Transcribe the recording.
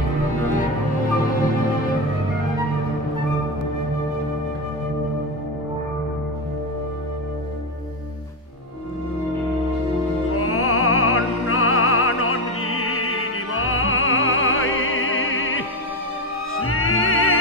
Donna non vidi mai.